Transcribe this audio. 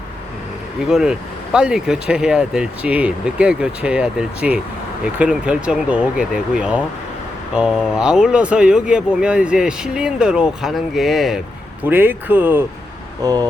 이거를 빨리 교체해야 될지 늦게 교체해야 될지 그런 결정도 오게 되고요. 아울러서 여기에 보면 이제 실린더로 가는 게 브레이크.